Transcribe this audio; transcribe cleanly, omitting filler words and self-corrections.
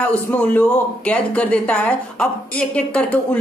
उसमें उन लोगों को कैद कर देता है। अब एक एक करके उन